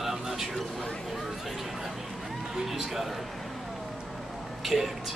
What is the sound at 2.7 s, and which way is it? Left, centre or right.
Speech, centre.